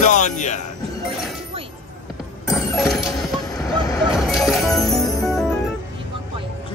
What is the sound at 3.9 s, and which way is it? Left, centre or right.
Music, centre.